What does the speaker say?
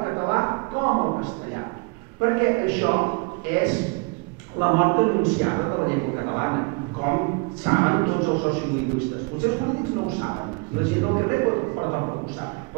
Català com el castellà, perquè això és la mort anunciada de la llengua catalana, com saben tots els sociolingüistes. Potser els polítics no ho saben, i la gent del carrer però tampoc ho sap.